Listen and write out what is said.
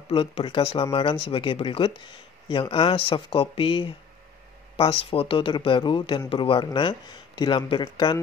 Upload berkas lamaran sebagai berikut. Yang A, soft copy pas foto terbaru dan berwarna, dilampirkan.